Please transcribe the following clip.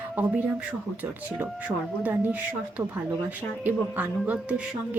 অবিরাম সহচর ছিল। সর্বদা নিঃশর্ত ভালোবাসা এবং আনুগত্যের সঙ্গে।